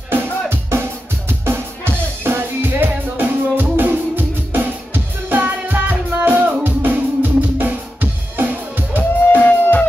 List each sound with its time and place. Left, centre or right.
0.1 s music: right
9.3 s music: left